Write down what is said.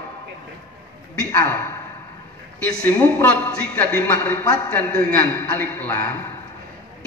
Bi'al. Isim mufrad jika dimakrifatkan dengan alif lam.